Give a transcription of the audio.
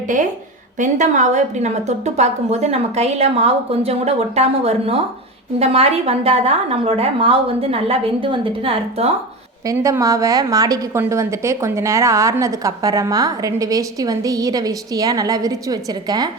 வெந்த மாவை இப்படி நம்ம தொட்டு பார்க்கும்போது நம்ம கையில் மாவு கொஞ்சம் கூட ஒட்டாமல் வரணும். இந்த மாதிரி வந்தால் தான் நம்மளோட மாவு வந்து நல்லா வெந்து வந்துட்டுன்னு அர்த்தம். வெந்த மாவை மாடிக்கு கொண்டு வந்துட்டு கொஞ்சம் நேரம் ஆறுனதுக்கு அப்புறமா 2 வேஷ்டி வந்து ஈர வேஷ்டியாக நல்லா விரித்து வச்சுருக்கேன்.